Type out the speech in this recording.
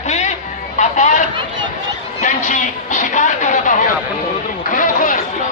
आपण त्यांची शिकार करत आहोत. खरोखर.